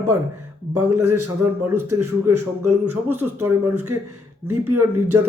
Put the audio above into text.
বাংলাদেশের সাধারণ মানুষ থেকে শুরু করে সংখ্যালঘু সমস্ত স্তরের মানুষকে নিপীড়ন নির্যাতন।